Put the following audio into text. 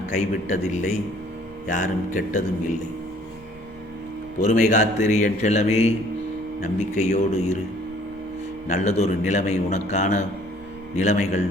கைவிட்டதில்லை, யாரும் கெட்டதும் இல்லை. பொறுமை காத்திரு என் செல்லமே, நம்பிக்கையோடு இரு. நல்லதொரு நிலைமை உனக்கான நிலைமைகள்.